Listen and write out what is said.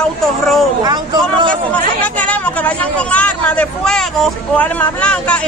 Autorrobo. Como que si nosotros queremos que vayan con armas de fuego o arma blanca.